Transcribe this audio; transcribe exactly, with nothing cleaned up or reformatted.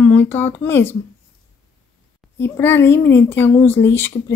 Muito alto mesmo. E pra ali, menino, tem alguns lixos que